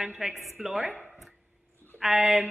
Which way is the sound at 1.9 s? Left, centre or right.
Centre.